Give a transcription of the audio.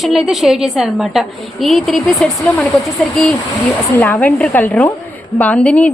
అయితే షేర్ చేశాను అనమాట. ఈ 3 పీస్ సెట్స్లో మనకు వచ్చేసరికి అసలు లావెండర్ కలరు, బాందిని.